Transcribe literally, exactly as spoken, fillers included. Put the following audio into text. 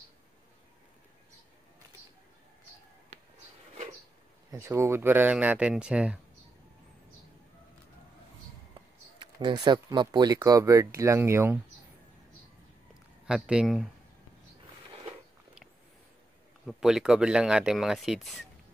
So, bubudbara lang natin siya hanggang sa ma-fully covered lang yung ating ma-fully covered lang ating mga seeds.